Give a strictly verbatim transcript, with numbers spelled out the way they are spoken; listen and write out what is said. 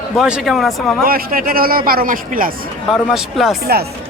বয়সে কেমন আছে মামা? বয়সটা এটার হলো বারো মাস প্লাস। বারো মাস প্লাস। প্লাস।